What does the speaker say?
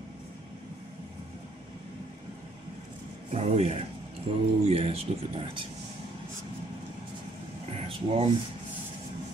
Oh yeah, oh yes, look at that. There's one.